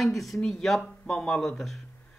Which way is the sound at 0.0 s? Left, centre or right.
Centre.